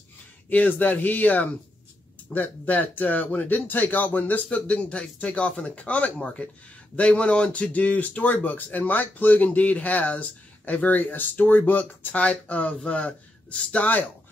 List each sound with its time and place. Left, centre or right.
0.5 s speech: left